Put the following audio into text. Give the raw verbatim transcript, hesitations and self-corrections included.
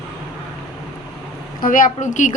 હવે આપણું ઘી.